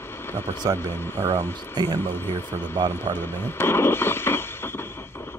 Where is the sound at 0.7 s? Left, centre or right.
Left.